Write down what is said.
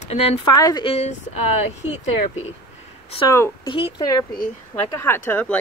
And then 5 is heat therapy. So heat therapy, like a hot tub,